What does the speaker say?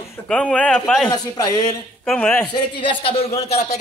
Como é, rapaz? Assim pra ele. Como é? Se ele tivesse cabelo grande, o cara pega.